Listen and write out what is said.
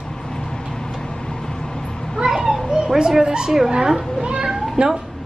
Where's your other shoe, huh? Nope.